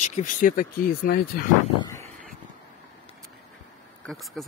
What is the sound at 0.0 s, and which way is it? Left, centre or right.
Speech, left.